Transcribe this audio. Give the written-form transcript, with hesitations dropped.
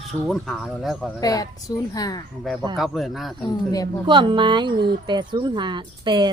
805แล้วข้อยก็ 805 แบบบ่กลับเลยนะคันซื้อ แบบบ่ ความหมายนี่805